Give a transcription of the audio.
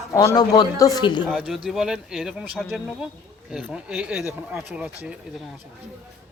অনবদ্য ফিলিং। আর যদি বলেন এরকম সাজের নেবো, এরকম এই দেখুন আঁচল আছে, এই দেখুন আঁচল আছে।